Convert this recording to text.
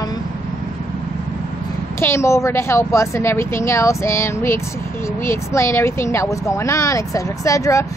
came over to help us and everything else, and we explained everything that was going on, etc., etc.